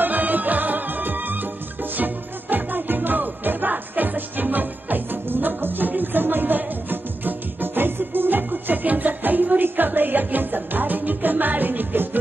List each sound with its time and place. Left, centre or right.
0.0 s music: right